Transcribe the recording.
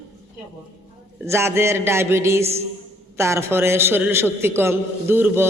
যাদের ডায়াবেটিস, তারপরে শরীর শক্তি কম, দুর্বল।